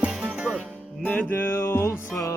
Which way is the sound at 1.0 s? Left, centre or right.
Centre.